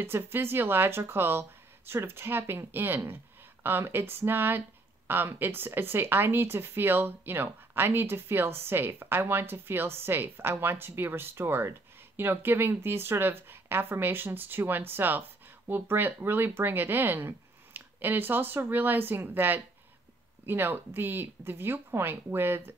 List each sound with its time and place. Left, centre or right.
0.0 s speech: right